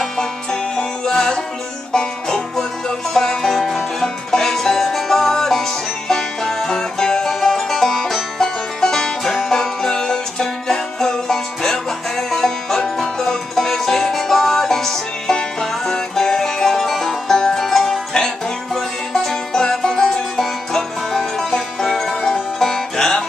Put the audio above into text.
5'2", eyes blue. Oh, what those 5 foot could do. Has anybody seen my gal? Turned up nose, turned down hose, never had but one beau. Has anybody seen my gal? Now if you run into a 5'2" covered with fur, diamond.